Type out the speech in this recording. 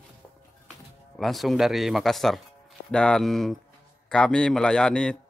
Langsung dari Makassar. Dan kami melayani.